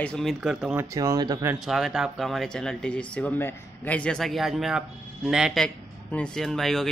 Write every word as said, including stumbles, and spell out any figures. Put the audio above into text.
Guys उम्मीद करता हूँ अच्छे होंगे। तो फ्रेंड्स स्वागत है आपका हमारे चैनल टीजी शिवम में। गाइस जैसा कि आज मैं आप नए टेक्नीशियन भाइयों के।